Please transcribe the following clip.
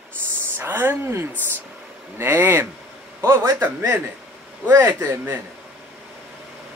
Son's name. Oh, wait a minute. Wait a minute.